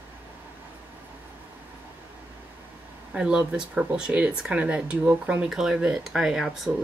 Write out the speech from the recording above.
I love this purple shade. It's kind of that duochrome color that I absolutely